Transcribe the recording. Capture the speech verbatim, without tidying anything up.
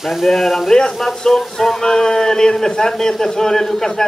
Men det är Andreas Mattsson som leder med fem meter före Lukas.